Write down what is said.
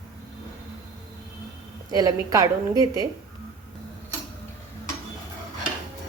याला मी काढून घेते.